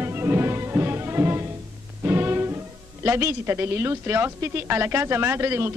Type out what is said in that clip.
La visita degli illustri ospiti alla casa madre dei mutilati.